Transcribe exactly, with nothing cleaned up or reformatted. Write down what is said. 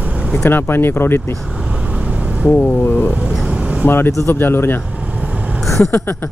Kenapa ini kredit nih? Oh, malah ditutup jalurnya.